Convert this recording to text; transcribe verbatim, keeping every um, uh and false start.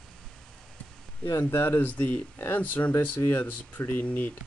Yeah, and that is the answer. And basically, yeah, this is pretty neat.